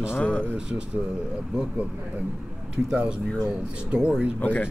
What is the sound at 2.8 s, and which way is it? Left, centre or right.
Speech, centre.